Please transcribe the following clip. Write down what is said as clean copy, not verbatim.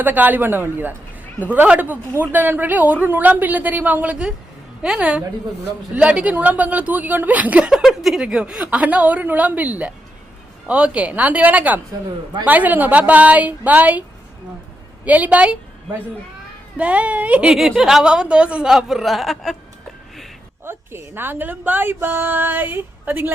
காலி பண்ண வேண்டியதான். இந்த விறகு அடுப்பு மூட்டை நண்பர்களே, ஒரு நுழம்பு இல்லை தெரியுமா உங்களுக்கு? ஏன்னா இல்லாட்டிக்கு நுழம்பங்களை தூக்கி கொண்டு போய் அங்கே இருக்கும். ஆனா ஒரு நுழம்பு இல்லை. ஓகே, நன்றி, வணக்கம். பாய் சொல்லுங்க. பாய் பாய் பாய் ஏலி பாய் பாய். அவன் தோசை சாப்பிட்றா. ஓகே, நாங்களும் பாய் பாய். பாத்தீங்களா?